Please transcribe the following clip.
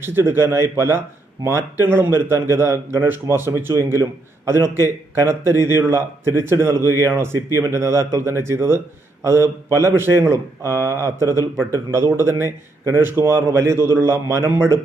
രക്ഷിച്ചെടുക്കാനായി പല മാറ്റങ്ങളും വരുത്താൻ ഗണേഷ് കുമാർ ശ്രമിച്ചു എങ്കിലും അതിനൊക്കെ കനത്ത രീതിയിലുള്ള തിരിച്ചടി നൽകുകയാണ് CPM-ന്റെ നേതാക്കൾ തന്നെ ചെയ്തത്. അത് പല വിഷയങ്ങളും അത്തരത്തിൽ പെട്ടിട്ടുണ്ട്. അതുകൊണ്ട് തന്നെ ഗണേഷ് കുമാറിന് വലിയ തോതിലുള്ള മനംമടുപ്പ്.